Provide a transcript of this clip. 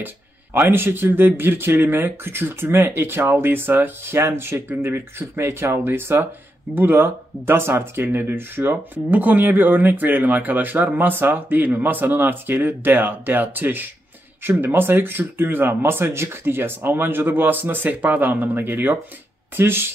Aynı şekilde bir kelime küçültme eki aldıysa, chen şeklinde bir küçültme eki aldıysa bu da das artikeline dönüşüyor. Bu konuya bir örnek verelim arkadaşlar. Masa değil mi? Masanın artikeli der, der Tisch. Şimdi masayı küçülttüğümüz zaman masacık diyeceğiz. Almanca'da bu aslında sehpa da anlamına geliyor. Tisch.